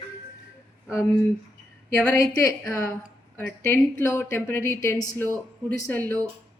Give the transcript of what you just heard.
ఎవరైతే టెంట్లో, టెంపరరీ టెంట్స్లో, గుడిసెల్లో.